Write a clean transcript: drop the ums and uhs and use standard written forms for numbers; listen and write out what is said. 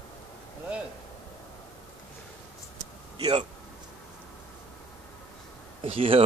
Hello. Yep. Yo.